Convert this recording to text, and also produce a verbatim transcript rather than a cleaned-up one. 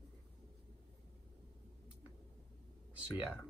So yeah.